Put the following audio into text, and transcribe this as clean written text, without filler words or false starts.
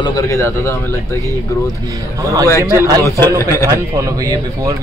करके जाता था, हमें लगता है कि ये ग्रोथ नहीं है, पर वो हाँ, ये मैं एक्चुअल ग्रोथ है। अनफॉलो पे ये बिफोर।